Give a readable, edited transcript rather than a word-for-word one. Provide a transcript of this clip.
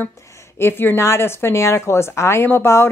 If you're not as fanatical as I am about